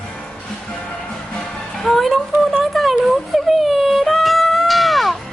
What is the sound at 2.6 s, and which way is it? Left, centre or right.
Speech, centre.